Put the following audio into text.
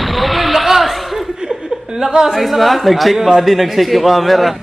Okay, lakas! Ang lakas, ang lakas. Nag-shake body, nag-shake yung camera.